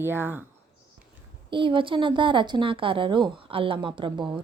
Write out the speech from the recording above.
ಈ ವಚನದ ರಚನಾಕಾರರು ಅಲ್ಲಮ ಪ್ರಭು ಅವರು.